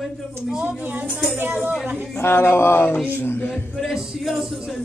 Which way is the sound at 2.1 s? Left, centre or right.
Left.